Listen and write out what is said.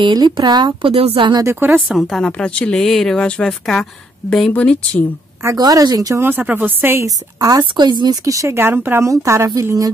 Ele pra poder usar na decoração, tá? Na prateleira, eu acho que vai ficar bem bonitinho. Agora, gente, eu vou mostrar pra vocês as coisinhas que chegaram pra montar a vilinha.